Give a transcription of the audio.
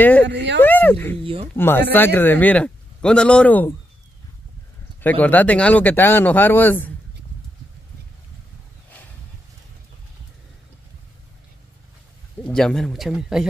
¿Se rió? Se rió. Masacre, mira. ¿Qué onda, loro? Recordate en algo que te haga enojar vos. Ya, mira, mucha, mira. Ay,